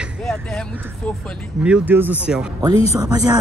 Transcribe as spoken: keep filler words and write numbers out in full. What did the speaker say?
Véi, a terra é muito fofa ali. Meu Deus do céu. Olha isso, rapaziada.